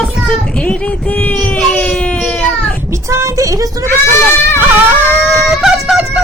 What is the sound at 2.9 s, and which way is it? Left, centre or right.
Vehicle, right.